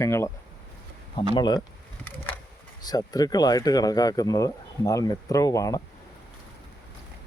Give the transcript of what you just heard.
നമ്മൾ ശത്രുക്കളായിട്ട് കണക്കാക്കുന്നത്, എന്നാൽ മിത്രവുമാണ്.